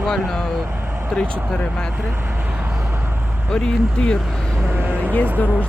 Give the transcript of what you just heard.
Буквально 3-4 метри. Орієнтир, є дорожня.